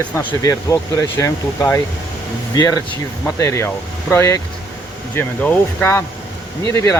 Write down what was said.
Jest nasze wiertło, które się tutaj wierci w materiał. Projekt, idziemy do ołówka, nie wybieramy.